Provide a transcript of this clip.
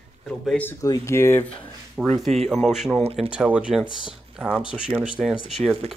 It'll basically give Ruthie emotional intelligence, so she understands that she has the